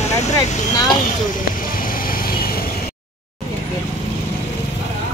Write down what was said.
ರಡ್ಡ್ ರಡ್ಡ್ ನಾಲ್ ಜೋಡಿ.